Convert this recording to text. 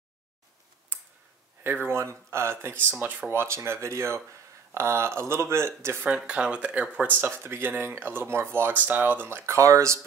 Hey everyone, thank you so much for watching that video. A little bit different kind of with the airport stuff at the beginning, a little more vlog style than like cars.